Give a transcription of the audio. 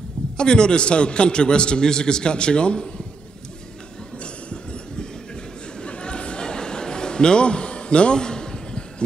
Have you noticed how country western music is catching on? No? No?